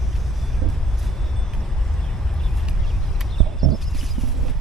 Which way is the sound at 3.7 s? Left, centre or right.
Centre.